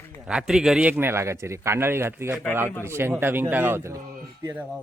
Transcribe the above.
रात्री घरी एक नाही लागायची रे, कांडाळी घातली का गावतली, शेंगटा बिंगटा गावतली.